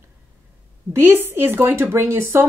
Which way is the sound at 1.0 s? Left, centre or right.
Right.